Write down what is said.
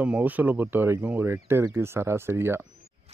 மகசூலை பொறுத்த வரைக்கும் ஒரு ஹெக்டேருக்கு சராசரியாக.